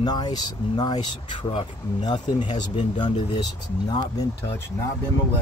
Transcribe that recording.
Nice, nice truck. Nothing has been done to this. It's not been touched, not been molested.